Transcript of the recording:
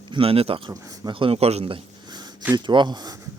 Ми не так робимо. Ми ходимо кожен день. Зверніть увагу.